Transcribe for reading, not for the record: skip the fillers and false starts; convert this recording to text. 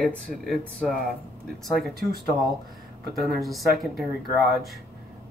It's like a two-stall, but then there's a secondary garage.